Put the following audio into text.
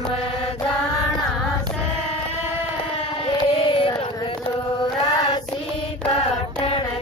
जाना से 1,84,000 काटण।